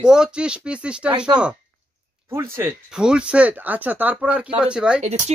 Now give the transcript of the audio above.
25 piece stand সহ full set. Full set. আচ্ছা, তারপর আর কি পাচ্ছি ভাই? এই যে।